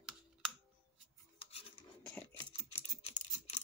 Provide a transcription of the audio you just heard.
Okay.